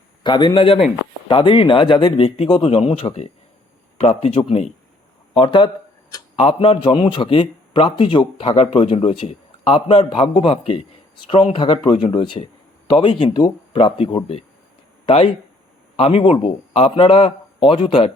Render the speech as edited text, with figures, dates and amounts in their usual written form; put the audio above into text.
কাদের না জানেন? তাদেরই না যাদের ব্যক্তিগত জন্মছকে প্রাপ্তিযোগ নেই। অর্থাৎ আপনার জন্মছকে প্রাপ্তিযোগ থাকার প্রয়োজন রয়েছে, আপনার ভাগ্যভাবকে স্ট্রং থাকার প্রয়োজন রয়েছে, তবেই কিন্তু প্রাপ্তি ঘটবে। তাই আমি বলবো আপনারা অযথা।